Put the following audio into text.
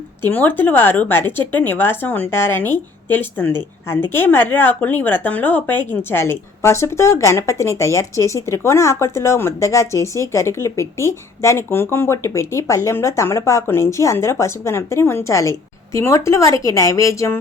త్రిమూర్తుల వారు మర్రి చెట్టు నివాసం ఉంటారని తెలుస్తుంది. అందుకే మర్రి ఆకులను ఈ వ్రతంలో ఉపయోగించాలి. పసుపుతో గణపతిని తయారు చేసి త్రికోణ ఆకృతిలో ముద్దగా చేసి గరికలు పెట్టి దాని కుంకుమ బొట్టు పెట్టి పళ్ళెంలో తమలపాకు నుంచి అందులో పసుపు గణపతిని ఉంచాలి. త్రిమూర్తుల వారికి నైవేద్యం.